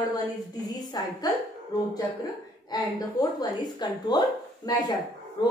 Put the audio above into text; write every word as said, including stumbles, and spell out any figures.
Third one is disease cycle, रोग चक्र, and the fourth one is control measure.